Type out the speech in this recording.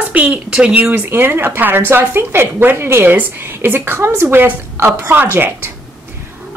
Be to use in a pattern. So I think that what it is, is it comes with a project.